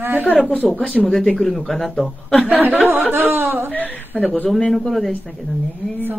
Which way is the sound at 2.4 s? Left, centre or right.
Right.